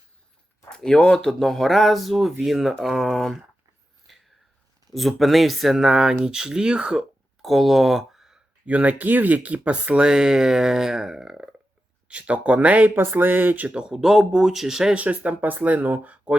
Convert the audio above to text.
І от одного разу він зупинився на нічліг коло юнаків, які пасли чи то коней пасли, чи то худобу, чи ще щось там пасли. Ну,